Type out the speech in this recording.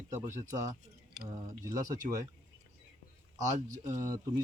एकता परिषदचा जिल्हा सचिव आहे. आज तुम्ही.